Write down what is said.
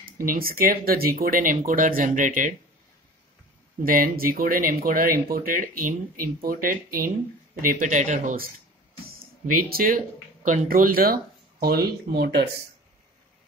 In Inkscape, the G code and M code are generated. Then G code and M code are imported in Repetier host, which control the whole motors.